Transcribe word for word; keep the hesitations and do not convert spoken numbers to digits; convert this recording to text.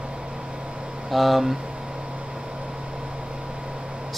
Um,